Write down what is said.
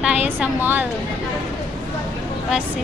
Tayo sa mall.